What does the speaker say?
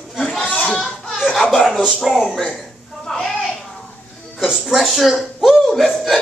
I bind a strong man. Because pressure, woo, let